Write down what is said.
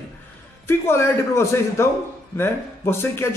Fico alerta para vocês então, né? Você que é de